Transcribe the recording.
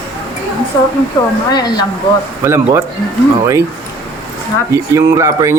Ang sarap ng siomai, ang lambot. Malambot? Okay. Yung wrapper niya.